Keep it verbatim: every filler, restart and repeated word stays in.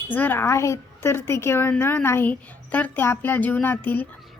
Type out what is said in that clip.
जर आहेत तर ते केवळ नळ नाही, तर ते आपल्या जीवनातील.